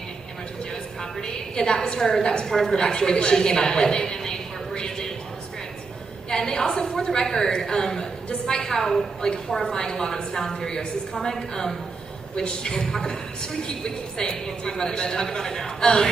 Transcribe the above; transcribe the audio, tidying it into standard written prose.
Immortan Joe's property. Yeah, that was part of her backstory that she came up with. And they incorporated it into the script. Yeah, and they also, for the record, despite how like horrifying a lot of it was found Furiosa's comic, which we'll talk about, we keep saying we'll talk about it, but talk about it now.